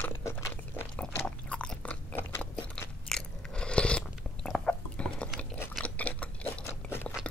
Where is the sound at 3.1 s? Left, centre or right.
Centre.